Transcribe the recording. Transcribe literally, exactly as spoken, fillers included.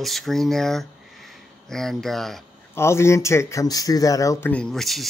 Screen there, and uh, all the intake comes through that opening, which is